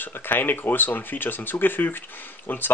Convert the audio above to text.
Keine größeren Features hinzugefügt. Und zwar